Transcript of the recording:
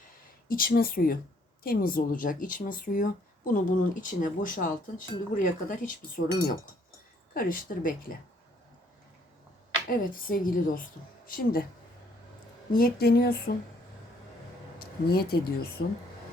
İçme suyu. Temiz olacak içme suyu. Bunu bunun içine boşaltın. Şimdi buraya kadar hiçbir sorun yok. Karıştır, bekle. Evet sevgili dostum. Şimdi niyetleniyorsun. Niyet ediyorsun.